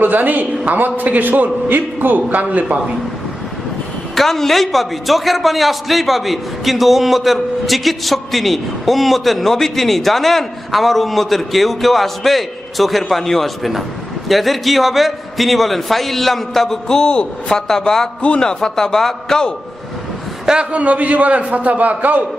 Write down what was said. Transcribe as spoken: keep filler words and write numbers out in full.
জানি, আমার থেকে শোন, ইবকু, কানলে পাবি, কানলেই পাবি, চোখের পানি আসলেই পাবি। কিন্তু উম্মতের চিকিৎসক তিনি, উম্মতের নবী তিনি, জানেন আমার উম্মতের কেউ কেউ আসবে চোখের পানিও আসবে না, এদের কি হবে? তিনি বলেন ফাইল্লাম তাবকু ফাতাবা কুনা ফাতাবা কাউ। এখন নবীজি বলেন ফাতাবা কাউ।